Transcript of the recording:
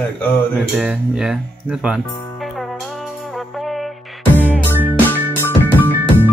Oh, there right there. Yeah, that's fun.